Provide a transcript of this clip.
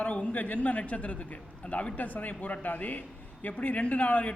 உங்கள் ஜென்ம நட்சத்திரத்துக்கு அந்த அவிட்ட சதயம் பூரட்டாதி எப்படி 2, 4,